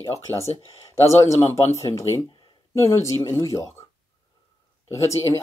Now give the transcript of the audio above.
Ich auch klasse. Da sollten sie mal einen Bond-Film drehen. 007 in New York. Das hört sich irgendwie